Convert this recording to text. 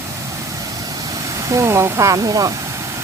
ยิ่งมองขามพี่น้อง